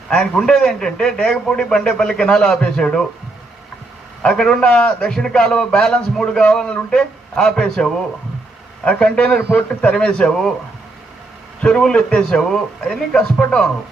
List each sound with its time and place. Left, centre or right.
0.1 s a man's voice: centre
4.2 s a man's voice: centre
11.6 s a man's voice: centre